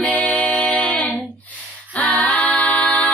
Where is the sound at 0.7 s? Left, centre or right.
Left.